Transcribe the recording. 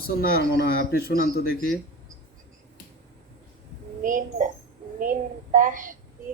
নাহার মনে হয়, আপনি শোনান তো দেখি। মিন তাহতি।